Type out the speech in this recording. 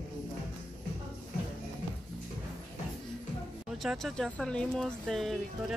Muchachos, ya salimos de Victoria.